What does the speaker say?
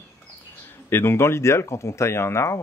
Et donc dans l'idéal, quand on taille un arbre,